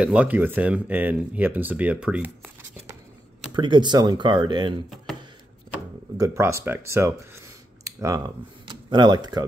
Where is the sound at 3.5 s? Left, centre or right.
Centre.